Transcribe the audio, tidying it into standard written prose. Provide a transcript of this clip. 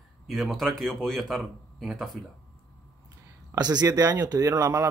Y demostrar que yo podía estar en esta fila. Hace 7 años te dieron la mala